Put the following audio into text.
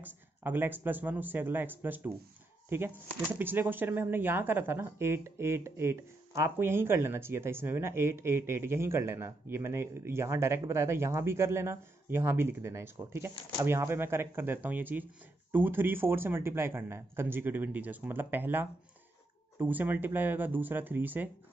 अगला x plus 1, उससे अगला x plus 2, ठीक है। जैसे पिछले क्वेश्चन में हमने यहाँ करा था ना 8 8 8, आपको यहीं कर लेना चाहिए था, इसमें भी ना 8 8 8 यहीं कर लेना। ये मैंने यहाँ डायरेक्ट बताया था, यहाँ भी कर लेना, यहाँ भी लिख देना इसको, ठीक है। अब यहाँ पे मैं करेक्ट कर देता हूँ ये चीज़। 2 3 4 से मल्टीप्लाई करना है कंजिक्यूटिव इंटीजर्स को, मतलब पहला 2 से मल्टीप्लाई होएगा, दूसरा 3 से।